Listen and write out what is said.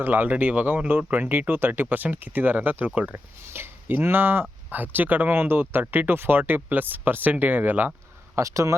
Already ಇವಾಗ ಒಂದು 20 to 30% ಕಿತ್ತಿದ್ದಾರೆ ಅಂತ ತಿಳ್ಕೊಳ್ರಿ. ಇನ್ನು ಹೆಚ್ಚು ಕಡಿಮೆ ಒಂದು 30 to 40+ percent ಏನಿದೆಯಲ್ಲ, ಅಷ್ಟನ್ನು.